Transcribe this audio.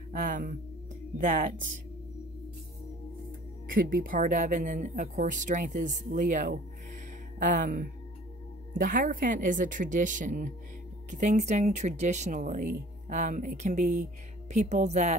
That could be part of. And then, of course, strength is Leo. The Hierophant is a tradition, things done traditionally. It can be people that